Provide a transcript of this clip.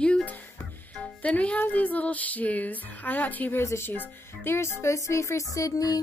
Cute. Then we have these little shoes. I got two pairs of shoes. They were supposed to be for Sydni.